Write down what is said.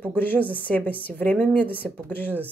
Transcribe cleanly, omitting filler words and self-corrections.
Погрижа за себе си. Време ми е да се погрижа за